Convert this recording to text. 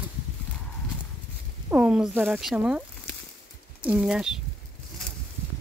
O omuzlar akşama inler.